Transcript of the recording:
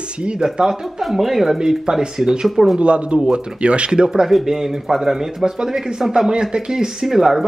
Tal, até o tamanho é meio que parecido. Deixa eu pôr um do lado do outro. E eu acho que deu pra ver bem no enquadramento, mas pode ver que eles são um tamanho até que similar. O